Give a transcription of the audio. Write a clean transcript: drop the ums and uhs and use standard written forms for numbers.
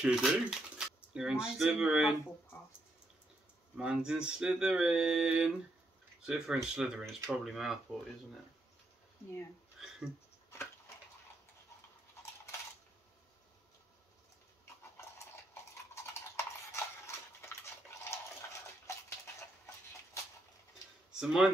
You do. You're in Mine's Slytherin. Hufflepuff. Mine's in Slytherin. So if we're in Slytherin, it's probably Malfoy, isn't it? Yeah. So mine.